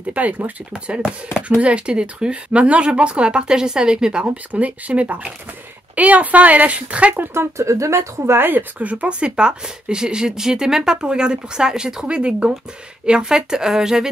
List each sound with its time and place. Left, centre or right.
0.1 s speech: right
4.5 s speech: right
7.3 s speech: right
8.4 s speech: right
8.7 s speech: right; by 12.2 s centre
12.2 s speech: right